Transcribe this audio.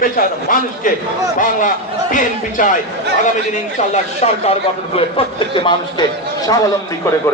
পেশার মানুষকে বাংলা বিএনপি চায়। আগামী দিন ইনশাআল্লাহ সরকার গঠন করে প্রত্যেকটি মানুষকে স্বাবলম্বী করে।